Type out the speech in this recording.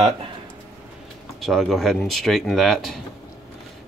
So I'll go ahead and straighten that.